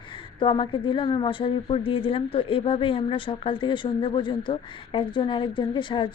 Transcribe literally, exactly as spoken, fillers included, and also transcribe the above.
তো আমাকে দিল, আমি মশারির উপর দিয়ে দিলাম। তো এভাবেই আমরা সকাল থেকে সন্ধ্যে পর্যন্ত একজন আরেকজনকে সাহায্য।